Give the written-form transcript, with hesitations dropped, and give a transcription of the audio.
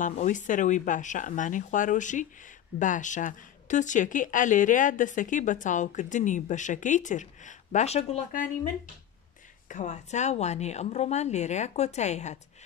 ئەوەی سەرەوەی باشە، ئەمانەی خوارەوەشی باشە. تۆ چیەکەی؟ ئەلێرەیە دەسەکەی بە تەواوکردنی بەشەکەی تر. باشە گوڵەکانی من، کەواتە وانەی ئەمڕۆمان لێرەیە کۆتایی هات.